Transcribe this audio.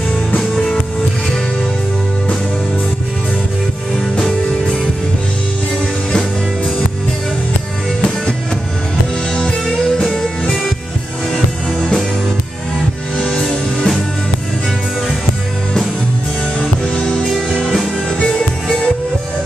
(no speech)